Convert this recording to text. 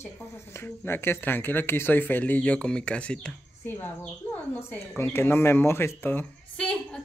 Cosas así. No, aquí es tranquilo, aquí soy feliz yo con mi casita. Sí, babo. No, no sé. Con que no me mojes todo. Sí.